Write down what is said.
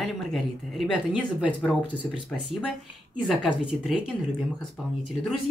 Маргарита. Ребята, не забывайте про опцию «Супер спасибо» и заказывайте треки на любимых исполнителей. Друзья,